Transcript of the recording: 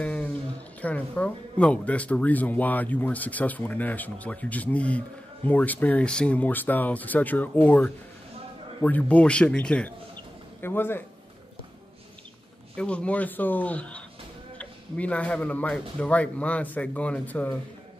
Turning pro? No, that's the reason why you weren't successful in the Nationals. Like, you just need more experience, seeing more styles, etc. Or were you bullshitting in camp? It wasn't. It was more so me not having the right mindset going into.